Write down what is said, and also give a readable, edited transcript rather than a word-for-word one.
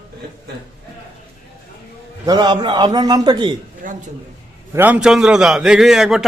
দাদা, আপনার নামটা কি? রামচন্দ্র। রামচন্দ্র দা, দেখবি একবার।